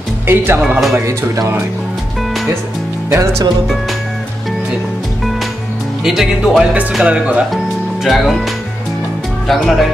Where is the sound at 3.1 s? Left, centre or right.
Right.